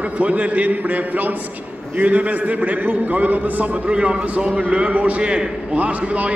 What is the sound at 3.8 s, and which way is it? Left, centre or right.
A man's voice, right.